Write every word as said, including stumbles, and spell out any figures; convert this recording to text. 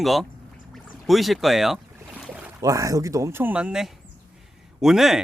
거 보이실 거예요. 와, 여기도 엄청 많네. 오늘.